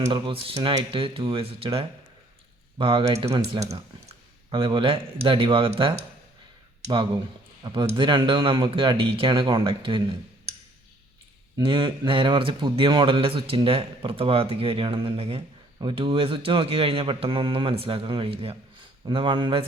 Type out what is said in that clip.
Central പൊസിഷനായിട്ട് to വേ സ്വിച്ചിന്റെ ഭാഗമായിട്ട് മനസ്സിലാക്കാം. അതേപോലെ ഇത് അടിഭാഗത്തെ ഭാഗവും. അപ്പോൾ ഇത് രണ്ടും നമുക്ക് അടിയിക്കാണ് കോണ്ടാക്റ്റ് വരുന്നത്. ഇനി നേരെ മറിച്ച് പുതിയ മോഡലിന്റെ സ്വിച്ചിന്റെ ഇപ്പുറത്തെ ഭാഗത്തേക്ക് വരികയാണെന്നുണ്ടെങ്കിൽ നമുക്ക് to way switch നോക്കി കഴിഞ്ഞാൽ പെട്ടെന്നൊന്നും മനസ്സിലാക്കാൻ കഴിയില്ല. എന്നാൽ വൺ വേ.